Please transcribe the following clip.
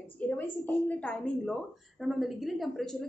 20 సెకండ్ల టైమింగ్లో 200 డిగ్రీల టెంపరేచర్లో.